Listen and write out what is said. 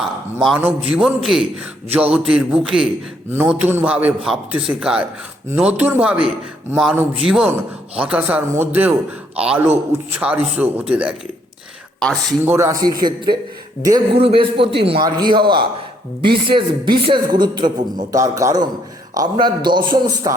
মানব জীবনকে জগতের বুকে নতুনভাবে ভাবতে শেখায়, নতুনভাবে মানব জীবন হতাশার মধ্যেও আলো উচ্ছ্বাসিত হতে দেখে। আর সিংহ রাশির ক্ষেত্রে দেবগুরু বৃহস্পতি মার্গী হওয়া বিশেষ বিশেষ গুরুত্বপূর্ণ। তার কারণ আপনার দশম স্থান।